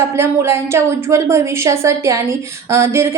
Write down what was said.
आपल्या मुलांच्या उज्ज्वल भविष्यासाठी आणि दीर्घ.